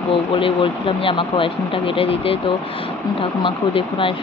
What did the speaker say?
বলে বলছিলাম যে আমাকেও আইসক্রিমটা কেটে দিতে। তো ঠাকুমাকেও দেখুন।